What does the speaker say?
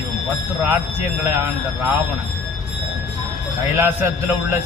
10 ராஜ்யங்களை ஆண்ட ராவணன். கைலாசத்தில் உள்ள